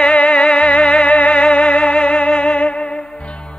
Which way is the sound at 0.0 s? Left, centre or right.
Left.